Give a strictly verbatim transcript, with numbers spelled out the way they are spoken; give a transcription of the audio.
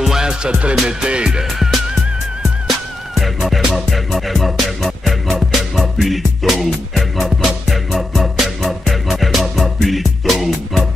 Essa tremedeira. M M M M M M M B O M M M M M M M B O.